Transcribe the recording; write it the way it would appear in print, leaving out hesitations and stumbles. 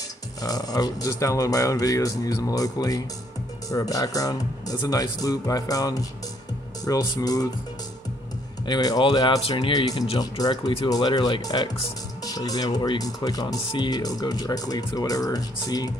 I just download my own videos and use them locally for a background. That's a nice loop I found, real smooth. Anyway, all the apps are in here. You can jump directly to a letter like X, for example, or you can click on C, it'll go directly to whatever C.